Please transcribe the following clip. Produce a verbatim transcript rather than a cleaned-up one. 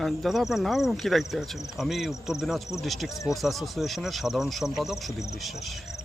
দাদা, আপনার নাম এবং কী দায়িত্বে আছেন? আমি উত্তর দিনাজপুর ডিস্ট্রিক্ট স্পোর্টস অ্যাসোসিয়েশনের সাধারণ সম্পাদক সুদীপ বিশ্বাস।